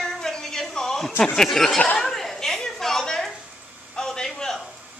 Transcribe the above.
When we get home. And your father. Oh, they will.